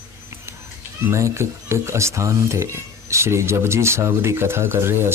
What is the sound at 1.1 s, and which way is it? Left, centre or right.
Speech, right.